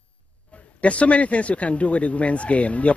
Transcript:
There's so many things you can do with the women's game. The